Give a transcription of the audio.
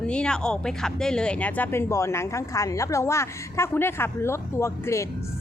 นี้นะออกไปขับได้เลยนะจะเป็นเบาะหนังทั้งคัน รับรองว่าถ้าคุณได้ขับรถตัวเกรด